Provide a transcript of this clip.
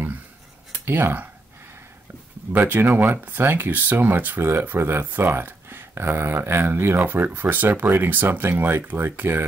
Yeah. But you know what? Thank you so much for that thought, and you know, for separating something like